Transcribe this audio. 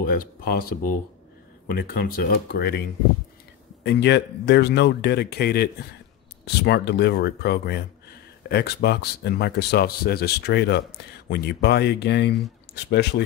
As possible when it comes to upgrading, and yet there's no dedicated smart delivery program. Xbox and Microsoft says it straight up. When you buy a game, especially